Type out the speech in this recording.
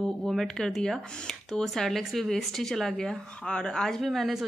Vomit कर दिया, तो वो सेरेलेक्स भी वेस्ट ही चला गया। और आज भी मैंने सोचा।